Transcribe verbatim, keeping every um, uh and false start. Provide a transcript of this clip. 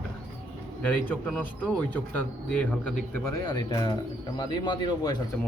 এটার এই চোখটা নষ্ট, ওই চোখটা দিয়ে হালকা দেখতে পারে। আর এটা একটা মাদি, মাদিরও বয়স আছে।